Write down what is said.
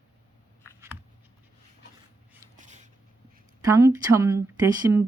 당첨되신.